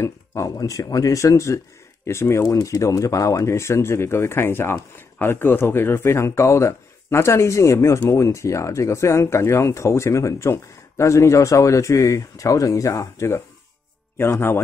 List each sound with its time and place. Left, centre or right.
0.3 s speech: left